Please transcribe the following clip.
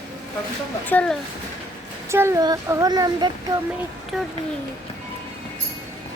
চলো চলো, এখন আমরা টমেটো নিই।